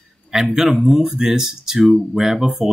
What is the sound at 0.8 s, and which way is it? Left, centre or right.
Speech, centre.